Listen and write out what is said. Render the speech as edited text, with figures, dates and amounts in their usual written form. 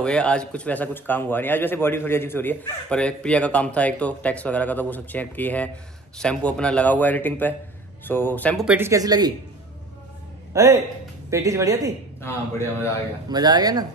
हुए आज कुछ वैसा कुछ काम हुआ नहीं। आज वैसे बॉडी थोड़ी अजीब सी हो रही है, पर एक प्रिया का काम था, एक तो टैक्स वगैरह का, तो वो सब चेक की है। शैम्पू अपना लगा हुआ है एडिटिंग पे। सो शैम्पू पेटीज कैसी लगी? अरे पेटीज बढ़िया थी? हाँ बढ़िया, मजा आ गया। मजा आ गया ना।